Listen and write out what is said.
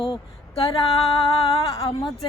करा आमचे.